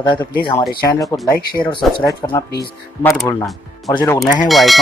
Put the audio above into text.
है तो प्लीज़ हमारे चैनल को लाइक, शेयर और सब्सक्राइब करना प्लीज़ मत भूलना। और जो लोग नए हैं वो आइकॉन।